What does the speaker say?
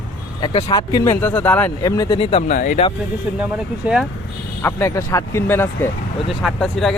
একটা শার্ট কিনবেন চাচা? দাঁড়ান, এমনিতে নিতাম না, এটা আপনি দিচ্ছেন না মানে খুশি হইয়া আপনি একটা শার্ট কিনবেন আজকে। ওই যে শার্টটা ছিঁড়া।